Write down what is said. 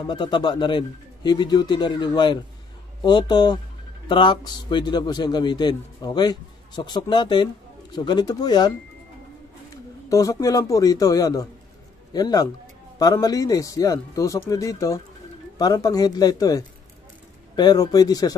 Matataba na rin. Heavy duty na rin yung wire. Auto, trucks, pwede na po siyang gamitin. Okay? Suksok natin. So, ganito po yan. Tusok nyo lang po rito. Yan, oh. Yan lang. Para malinis. Yan. Tusok nyo dito. Parang pang headlight to eh. Pero pwede siya sa